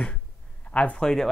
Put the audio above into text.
I've played it.